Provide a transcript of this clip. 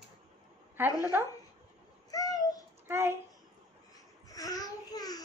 High বলে দাও, high.